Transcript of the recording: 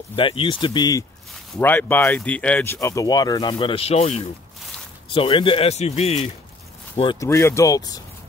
That used to be right by the edge of the water, and I'm going to show you. So in the SUV were three adults.